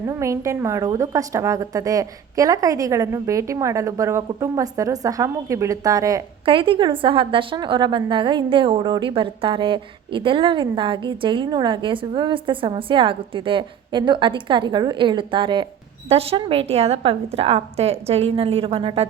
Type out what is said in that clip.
Maintain ಮಾಡುವುದು ಕಷ್ಟವಾಗುತ್ತದೆ. ಕೆಲ ಕೈದಿಗಳನ್ನು ಭೇಟಿ ಮಾಡಲು ಬರುವ ಕುಟುಂಬಸ್ಥರು ಸಹ ಮುಗಿಬೀಳುತ್ತಾರೆ. ಕೈದಿಗಳು ಸಹ ದರ್ಶನ್ ಹೊರಬಂದಾಗ ಹಿಂದೆ ಓಡೋಡಿ ಬರುತ್ತಾರೆ. ಇದೆಲ್ಲದರಿಂದಾಗಿ ಜೈಲಿನೊಳಗೆ ಸುವ್ಯವಸ್ಥೆ ಸಮಸ್ಯೆ ಆಗುತ್ತಿದೆ ಎಂದು ಅಧಿಕಾರಿಗಳು ಹೇಳುತ್ತಾರೆ. ದರ್ಶನ್ ಭೇಟಿಯಾದ ಪವಿತ್ರ ಆಪ್ತೆ. ಜೈಲಿನಲ್ಲಿರುವ ನಟ.